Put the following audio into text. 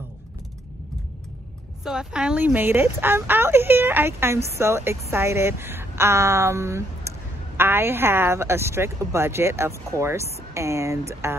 So I finally made it. I'm out here. I'm so excited. I have a strict budget, of course, and